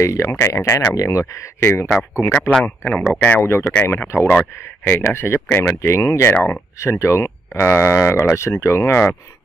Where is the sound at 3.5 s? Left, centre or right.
Left.